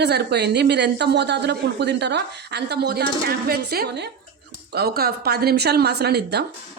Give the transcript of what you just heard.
సరిపోయింది. మీరు ఎంత మోతాదులో పులుపు తింటారో అంత మోతాదు క్యాప్ పెట్టి ఒక 10 నిమిషాలు మసలనిద్దాం.